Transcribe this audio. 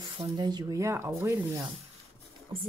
Von der Julia Aurelia.